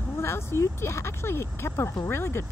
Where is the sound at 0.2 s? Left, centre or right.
Left.